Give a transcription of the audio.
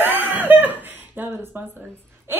Y'all better sponsor us.